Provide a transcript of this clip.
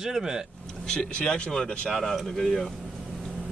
Legitimate. She actually wanted a shout out in the video.